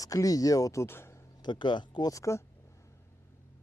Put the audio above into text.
Склі є отут така коцка.